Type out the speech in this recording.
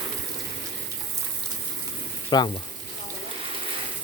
ปล้างบ่